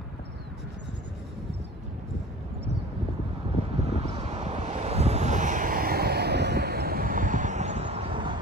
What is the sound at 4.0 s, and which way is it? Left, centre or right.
Vehicle, centre.